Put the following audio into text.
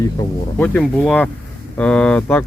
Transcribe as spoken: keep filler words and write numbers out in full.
Їхав ворог. Потім була е, також.